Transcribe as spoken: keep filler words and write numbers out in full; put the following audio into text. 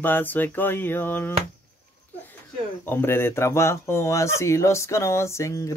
Vaso de coyol. Hombre de trabajo, así los conocen.